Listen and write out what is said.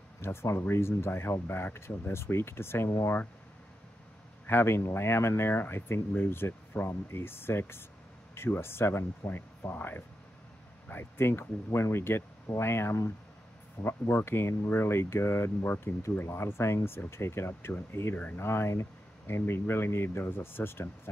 That's one of the reasons I held back till this week to say more. Having lamb in there, I think, moves it from a 6 to a 7.5. I think when we get lamb working really good and working through a lot of things, it'll take it up to an 8 or a 9, and we really need those assistant.